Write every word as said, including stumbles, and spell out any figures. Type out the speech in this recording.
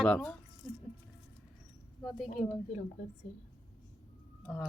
বাপ। কিরম করছে।